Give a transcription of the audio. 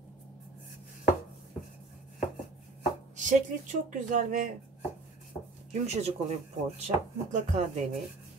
Şekli çok güzel ve yumuşacık oluyor bu poğaça. Mutlaka deneyin.